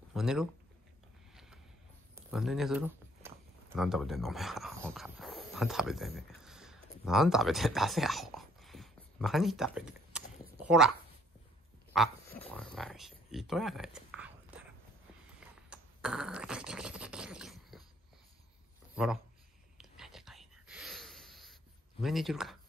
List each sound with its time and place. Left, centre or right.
0.1 s speech: centre
1.3 s a sound: centre
11.9 s speech: centre
15.4 s scratch: centre
19.0 s speech: centre
19.8 s whispering: centre
22.0 s speech: centre